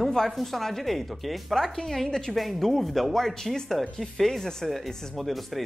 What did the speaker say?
Não vai funcionar direito, ok? Para quem ainda tiver em dúvida, o artista que fez esses modelos 3D